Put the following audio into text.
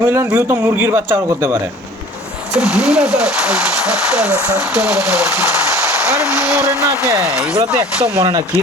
Million view তো মুরগির বাচ্চা করতে পারে। সেটা ভিউ না স্যার, সাবস্ক্রাইবার কথা বলছিলাম। আরে মরে না কে? এগুলো তো একটা মরে না কি।